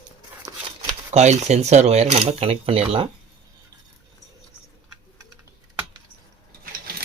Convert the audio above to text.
Coil sensor ஒயரை நம்ம connect பண்ணிடலாம்.